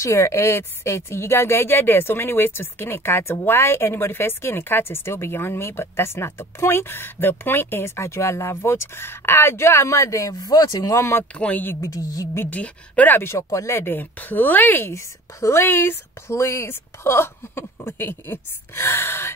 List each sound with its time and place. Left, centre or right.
0.0 s speech: left
11.3 s speech: centre
11.8 s speech: left
12.4 s speech: centre